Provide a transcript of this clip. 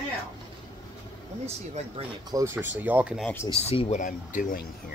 Now, let me see if I can bring it closer so y'all can actually see what I'm doing here.